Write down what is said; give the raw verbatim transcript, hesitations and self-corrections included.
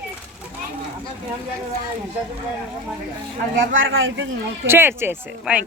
சரி சரி சரி, வாங்கி.